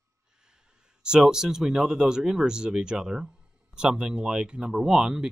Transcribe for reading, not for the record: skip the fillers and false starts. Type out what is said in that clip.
So since we know that those are inverses of each other, something like number 1